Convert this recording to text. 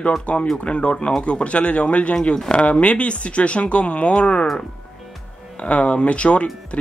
.com, ukraine.now के ऊपर चले जाओ, मिल जाएंगे। मे बी इस सिचुएशन को मोर मेच्योर।